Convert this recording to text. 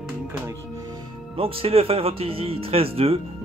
Une connerie. Donc c'est le Final Fantasy 13-2.